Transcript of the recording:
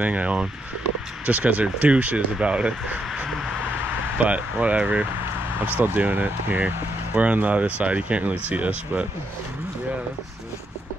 Thing I own, just because they're douches about it. But whatever, I'm still doing it here. We're on the other side, you can't really see us, but Yeah, that's